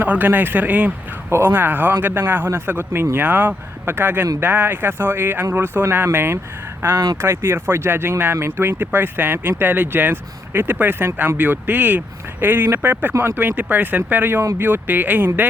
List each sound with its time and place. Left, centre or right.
0.0 s speech: right
3.2 s speech: right